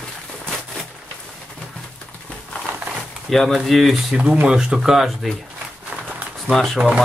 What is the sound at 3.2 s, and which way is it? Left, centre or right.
Speech, centre.